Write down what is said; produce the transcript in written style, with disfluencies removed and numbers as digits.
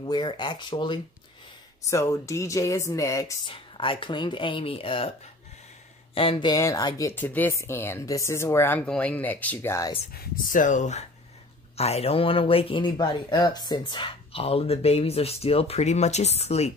Where actually. So DJ is next. I cleaned Amy up. And then I get to this end. This is where I'm going next, you guys. So I don't want to wake anybody up since all of the babies are still pretty much asleep.